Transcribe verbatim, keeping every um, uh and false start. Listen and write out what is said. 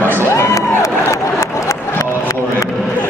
Muscle and call it flooring.